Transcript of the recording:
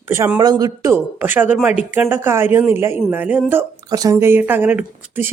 ശമ്പളം കിട്ടുമോ? പക്ഷെ അതൊരു മടിക്കേണ്ട കാര്യമൊന്നുമില്ല. എന്നാലും എന്തോ കുറച്ചങ്ങ് കഴിയട്ടെ, അങ്ങനെ എടുത്ത്.